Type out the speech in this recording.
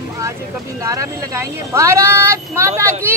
आज कभी नारा भी लगाएंगे, भारत माता की।